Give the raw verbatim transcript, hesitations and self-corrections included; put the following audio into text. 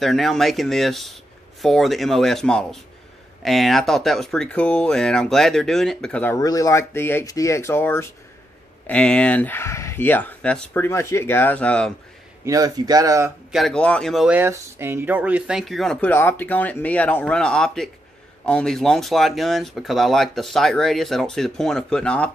They're now making this for the M O S models. And I thought that was pretty cool, and I'm glad they're doing it because I really like the H D X Rs. And yeah, that's pretty much it, guys. Um, you know, if you got a got a Glock M O S and you don't really think you're gonna put an optic on it, me, I don't run an optic on these long slide guns because I like the sight radius. I don't see the point of putting an optic.